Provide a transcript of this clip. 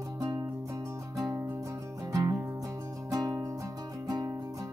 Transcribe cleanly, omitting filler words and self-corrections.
(no speech)